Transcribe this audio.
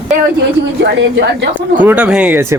ওই যে জলে জল যখন পুরোটা ভেঙে গেছে।